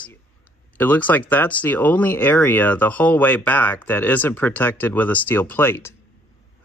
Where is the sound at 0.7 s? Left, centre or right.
Centre.